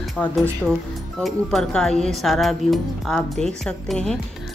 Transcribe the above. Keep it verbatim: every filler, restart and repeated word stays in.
और दोस्तों ऊपर का ये सारा व्यू आप देख सकते हैं।